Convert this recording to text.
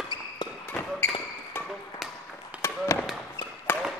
여섯, 일곱, 여덟, 아홉.